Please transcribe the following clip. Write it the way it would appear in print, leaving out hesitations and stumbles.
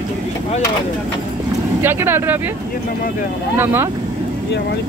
आ जाओ, आ जाओ। क्या क्या डाल रहे हो आप ये? ये नमक है हमारा। नमक। ये हमारी।